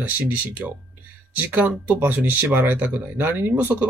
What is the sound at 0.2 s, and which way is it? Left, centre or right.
Speech, right.